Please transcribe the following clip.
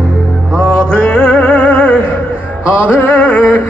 Ade, ade.